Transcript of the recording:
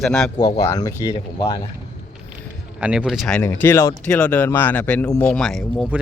จะน่ากลัวกว่าอันเมื่อกี้เดี๋ยวผมว่านะ อันนี้พุทธชัยหนึ่งที่เราเดินมาเนี่ยเป็นอุโมงค์ใหม่อุโมงค์พุทธ